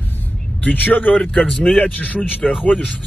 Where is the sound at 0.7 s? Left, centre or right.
Left.